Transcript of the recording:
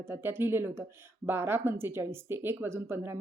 होता. त्यात लिहिलेलं होतं 12:45 ते 1 वाजून 15.